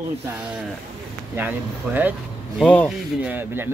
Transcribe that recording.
بتاع يعني بوفيهات بنيجي بنعمل.